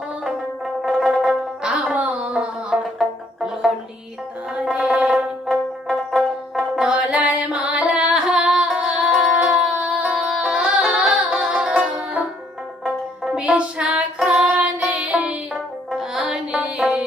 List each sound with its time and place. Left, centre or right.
0.3 s music: centre
1.7 s music: right
3.0 s music: centre
4.9 s music: right
6.5 s music: centre
9.7 s music: right
13.2 s music: centre
15.5 s music: centre